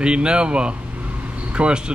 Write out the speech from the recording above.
He never questioned.